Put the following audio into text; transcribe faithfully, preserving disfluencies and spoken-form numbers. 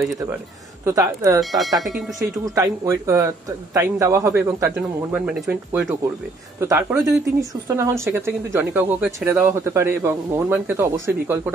যেতে পারে। তো তাকে কিন্তু সেইটুকু time wait time দেওয়া হবে এবং তার জন্য মোহনবাগান ম্যানেজমেন্ট ওয়েটও করবে। তো তারপরে যদি তিনি সুস্থ না হন, সেক্ষেত্রে কিন্তু জনি কাউকোকে ছেড়ে দেওয়া হতে পারে এবং মোহনবাগানকে তো অবশ্যই বিকল্প।